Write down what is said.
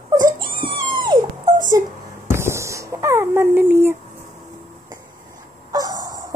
Und so, ah, Mamma mia. Oh.